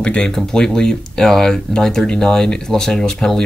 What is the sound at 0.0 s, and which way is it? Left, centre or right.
Speech, left.